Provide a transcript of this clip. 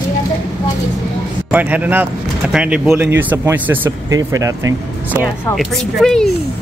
Alright, heading out. Apparently Bulin used the points just to pay for that thing. So Yeah, it's free.